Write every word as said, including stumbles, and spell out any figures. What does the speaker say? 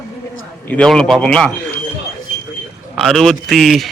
இது எவ்வளோன்னு பார்ப்போங்களா? அறுபத்தி.